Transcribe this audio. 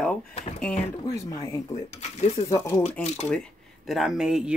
And where's my anklet? This is an old anklet that I made years.